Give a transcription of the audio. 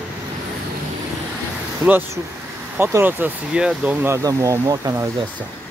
Xullas, shu xotirachasiga domlarda muammo kanalizatsiya.